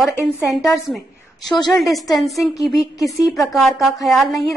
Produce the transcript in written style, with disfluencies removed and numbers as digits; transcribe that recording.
और इन सेंटर्स में social distancing की भी किसी प्रकार का ख्याल नहीं।